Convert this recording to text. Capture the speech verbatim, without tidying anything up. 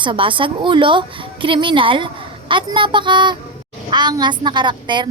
Sa basag ulo, kriminal, at napaka angas na karakter.